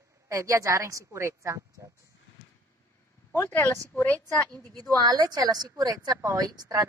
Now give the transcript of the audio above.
viaggiare in sicurezza. Certo. Oltre alla sicurezza individuale c'è la sicurezza poi stradale.